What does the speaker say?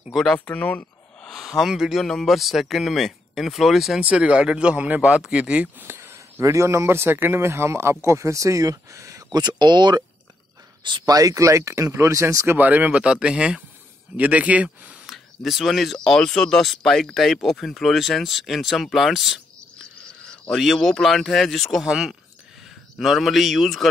Good afternoon. हम video number second में inflorescence से रिगार्डेड जो हमने बात की थी, video number second में हम आपको फिर से कुछ और spike like inflorescence के बारे में बताते हैं। ये देखिए, this one is also the spike type of inflorescence in some plants. और ये वो प्लांट है जिसको हम नॉर्मली यूज कर।